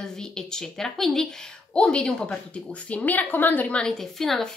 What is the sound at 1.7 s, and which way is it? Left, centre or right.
A woman's voice, centre.